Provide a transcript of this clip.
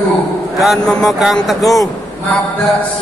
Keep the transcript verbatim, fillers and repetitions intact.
Dan memegang teguh. Mabda.